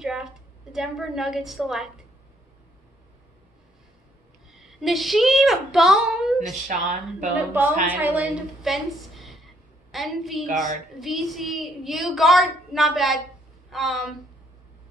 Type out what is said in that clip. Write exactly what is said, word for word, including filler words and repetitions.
Draft, the Denver Nuggets select Nashiem Bones. Nah'Shon Bones, Bones Hyland. Hyland, Fence, N V Guard. V C U guard, not bad. Um.